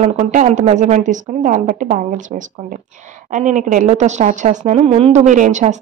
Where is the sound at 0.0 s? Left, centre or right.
Right.